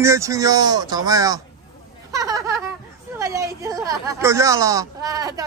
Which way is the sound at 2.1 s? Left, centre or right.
Centre.